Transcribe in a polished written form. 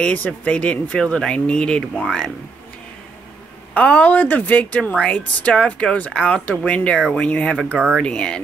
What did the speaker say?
If they didn't feel that I needed one. All of the victim rights stuff goes out the window when you have a guardian.